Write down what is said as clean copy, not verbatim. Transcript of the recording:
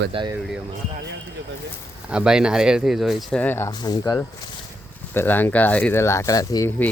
બતાવીએ વિડીયોમાં. આ ભાઈ નારિયેળથી જોઈ છે. આ અંકલ, પેલા અંકલ આવી રીતે લાકડાથી.